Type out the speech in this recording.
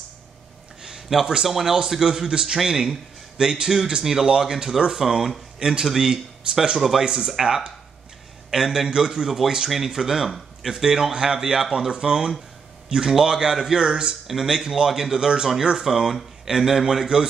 Now for someone else to go through this training, they too just need to log into their phone, into the Special Devices app, and then go through the voice training for them. If they don't have the app on their phone, you can log out of yours, and then they can log into theirs on your phone, and then when it goes